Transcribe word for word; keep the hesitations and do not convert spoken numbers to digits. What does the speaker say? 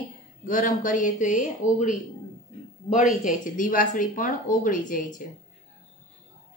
ગરમ કરીએ તો એ ઓગળી બળી જાય છે, દિવાસળી પણ ઓગળી જાય છે.